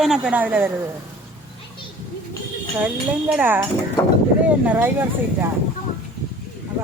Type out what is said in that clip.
என்ன பெனாவில் வருது சொல்லுங்கடா. இது என்ன டிரைவர் சீட்டா?